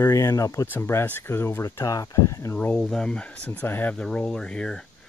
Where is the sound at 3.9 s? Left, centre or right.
Centre.